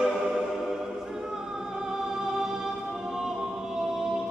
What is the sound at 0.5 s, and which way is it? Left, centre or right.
Music, centre.